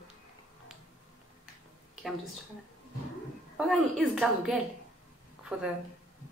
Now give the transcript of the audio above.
Okay, I'm just trying to, okanye izikrazukele for the.